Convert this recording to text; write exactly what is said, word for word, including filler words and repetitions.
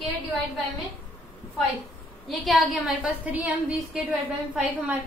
Divide by में five. ये क्या आ गया हमारे पास? Three m v square divide by में फाइव हमारे।